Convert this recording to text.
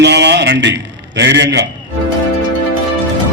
రండి ధైర్యంగా.